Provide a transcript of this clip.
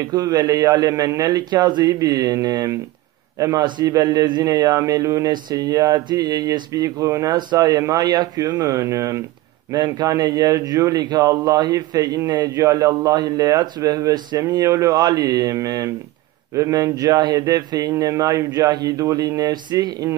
Ve leya'lemennel kâzibîn. Em hasibellezine ya'melûne seyyiâti yesbikûne sâye mâ yahkumûn. Men kâne yercû likâllâhi fe inne ecâlallâhi leyat ve huves semî'ul alîm. Ve men cahede fe innemâ yücahidu li nefsih.